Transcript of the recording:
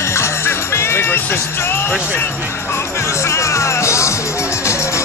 I think Christian.